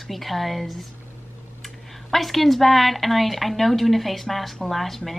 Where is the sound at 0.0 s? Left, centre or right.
Centre.